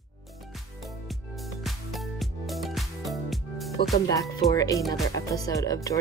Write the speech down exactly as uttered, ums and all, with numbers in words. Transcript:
Welcome back for another episode of Jordan.